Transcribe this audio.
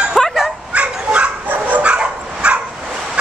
Parker!